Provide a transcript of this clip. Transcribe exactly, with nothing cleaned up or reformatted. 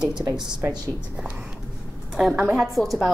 Database spreadsheet. Um, and we had thought about